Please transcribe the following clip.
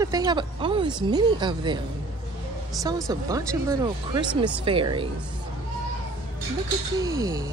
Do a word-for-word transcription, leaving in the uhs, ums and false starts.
If they have, oh, it's many of them. So it's a bunch of little Christmas fairies. Look at these.